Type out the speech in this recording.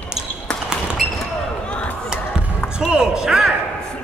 Two shot.